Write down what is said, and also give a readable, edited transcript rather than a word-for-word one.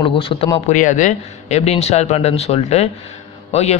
உங்களுக்கு சுத்தமாக புரியாது எப்படி இன்ஸ்டால் பண்ணுறதுன்னு சொல்லிட்டு. ஓகே.